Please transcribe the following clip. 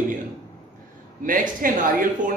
Next है नारियल फोड़ने।